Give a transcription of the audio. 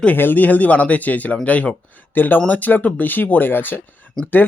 একটু healthy healthy বানাতে চেয়েছিলাম। যাই হোক, তেলটা মনে হচ্ছিলো একটু বেশি পড়ে গেছে। তেল।